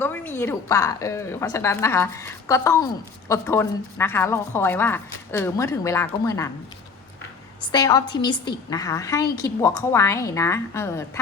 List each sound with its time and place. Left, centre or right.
0.0 s a woman's voice: centre
7.7 s a woman's voice: centre